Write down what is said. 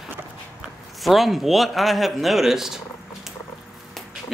From what I have noticed,